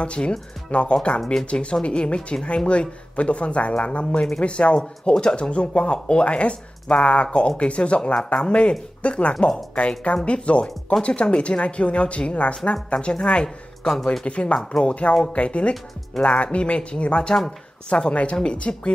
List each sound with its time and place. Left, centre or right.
0.0 s speech: left
13.8 s speech: centre
14.2 s speech: left